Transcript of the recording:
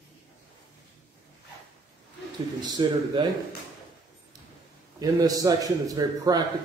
To consider today. In this section, it's very practical.